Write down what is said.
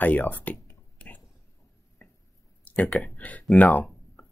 I of t. Okay, now